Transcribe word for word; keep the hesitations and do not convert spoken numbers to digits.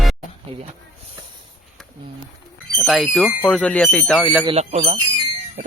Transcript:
এতিয়া উম, এটা এইটো সৰু চলি আছে, এটাও এইবিলাক এইবিলাক কৰবা।